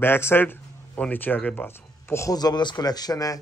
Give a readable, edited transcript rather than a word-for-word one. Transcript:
Back side और नीचे आके बाजू, बहुत ज़बरदस्त कलेक्शन है।